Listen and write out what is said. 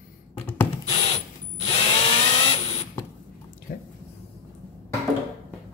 Okay.